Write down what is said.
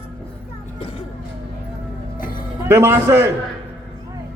ते महाशय.